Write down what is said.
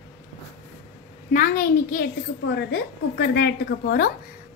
நாங்கள் இன்றைக்கி எடுத்துக்க போகிறது குக்கர் தான் எடுத்துக்க போகிறோம்.